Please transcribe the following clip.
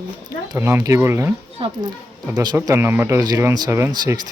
তার নাম কি বললেন? স্বপ্ন। তো দর্শক, তার নাম্বারটা 017 6।